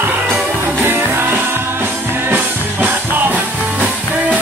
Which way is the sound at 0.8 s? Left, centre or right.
Right.